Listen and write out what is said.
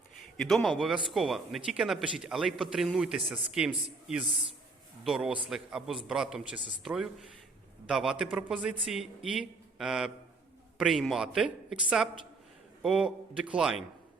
І дома обов'язково не тільки напишіть, але й потренуйтеся з кимсь із дорослих або з братом чи сестрою давати пропозиції і приймати, accept or decline.